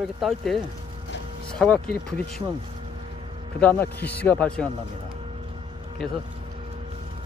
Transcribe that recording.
이렇게 딸 때 사과끼리 부딪히면 그 다음날 기스가 발생한답니다. 그래서.